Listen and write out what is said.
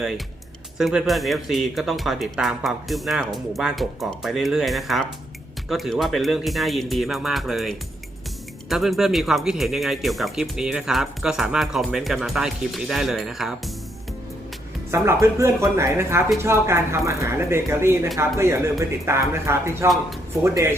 ย ซึ่งเพื่อนๆ FC ก็ต้องคอยติดตามความคืบหน้าของหมู่บ้านกกอกไปเรื่อยๆนะครับ ก็ถือว่าเป็นเรื่องที่น่ายินดีมากๆเลย ถ้าเพื่อนๆมีความคิดเห็นยังไงเกี่ยวกับคลิปนี้นะครับ ก็สามารถคอมเมนต์กันมาใต้คลิปนี้ได้เลยนะครับ สำหรับเพื่อนๆ คนไหนนะครับที่ชอบการทำอาหารและเบเกอรี่นะครับ ก็อย่าลืมไปติดตามนะครับที่ช่อง Food Day.